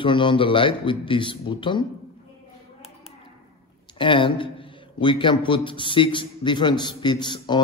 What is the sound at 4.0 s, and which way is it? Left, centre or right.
A man's voice, centre.